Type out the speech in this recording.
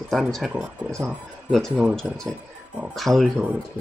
땀이 찰 것 같고 해서 이 같은 경우는 저는 이제 가을 겨울에 되게.